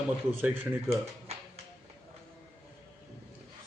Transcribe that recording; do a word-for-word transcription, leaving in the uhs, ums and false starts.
ಮತ್ತು ಶೈಕ್ಷಣಿಕ.